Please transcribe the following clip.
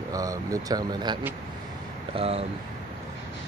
Midtown Manhattan.